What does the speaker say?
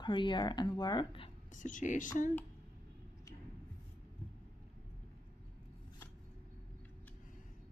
Career and work situation.